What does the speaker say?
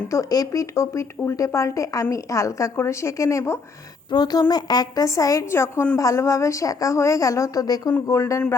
তো এপিট ওপিট উল্টে পাল্টে আমি হালকা করে সেঁকে নেব। প্রথমে একটা সাইড যখন ভালোভাবে সেঁকা হয়ে গেল, তো দেখুন গোল্ডেন।